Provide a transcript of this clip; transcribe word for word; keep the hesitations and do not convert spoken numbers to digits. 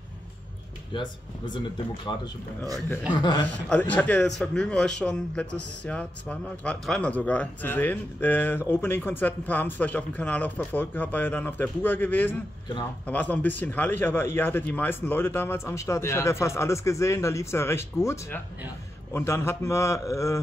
Yes, wir sind eine demokratische Band. Okay. Also ich hatte ja das Vergnügen, euch schon letztes Jahr zweimal, drei, dreimal sogar zu Ja. sehen. Äh, Opening-Konzert, ein paar haben es vielleicht auf dem Kanal auch verfolgt gehabt, war ja dann auf der Buga gewesen. Genau. Da war es noch ein bisschen hallig, aber ihr hattet die meisten Leute damals am Start. Ich Ja. habe ja fast alles gesehen, da lief es ja recht gut. Ja. Ja. Und dann hatten wir, äh,